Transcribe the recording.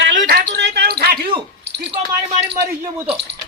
ચાલુ થતું નહીં તારું ઠાઠિયું. કીકો મારી મારી મરી ગયો હું તો.